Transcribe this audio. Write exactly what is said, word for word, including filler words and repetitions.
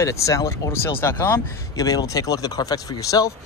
At Sallet Auto Sales dot com. You'll be able to take a look at the Carfax for yourself.